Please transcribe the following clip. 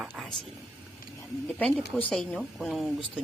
Asin. Ayan. Depende po sa inyo kung gusto.